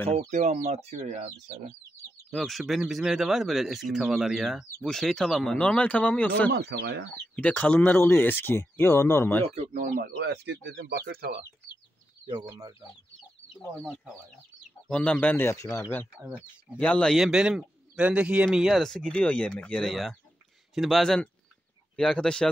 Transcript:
Tavuk devamlı atıyor ya dışarı. Yok, şu bizim evde var böyle eski tavalar ya. Bu şey tava mı? Normal tava mı yoksa? Normal tava ya. Bir de kalınları oluyor eski. Yok, normal. Yok yok, normal. O eski dedim bakır tava. Yok onlardan. Bu normal tava ya. Ondan ben de yapayım abi ben. Evet. Yallah yem bendeki yemin yarısı gidiyor yere ya. Şimdi bazen bir arkadaş